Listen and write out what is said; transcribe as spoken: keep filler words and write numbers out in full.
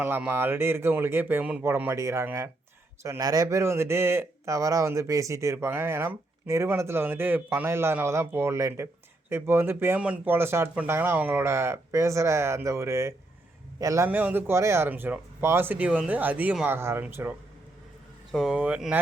பண்ணலாமா? Already இருக்கவங்களுக்கே payment போட மாட்டேங்கிறாங்க. ஸோ நிறைய பேர் வந்துட்டு தவறாக வந்து பேசிகிட்டு இருப்பாங்க. ஏன்னா நிறுவனத்தில் வந்துட்டு பணம் இல்லாதனால தான் போடலன்ட்டு. ஸோ இப்போ வந்து பேமெண்ட் போட ஸ்டார்ட் பண்ணிட்டாங்கன்னா அவங்களோட பேசுகிற அந்த ஒரு எல்லாமே வந்து குறைய ஆரம்பிச்சிடும். பாசிட்டிவ் வந்து அதிகமாக ஆரம்பிச்சிடும். ஸோ.